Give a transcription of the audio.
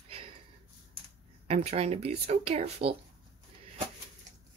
I'm trying to be so careful.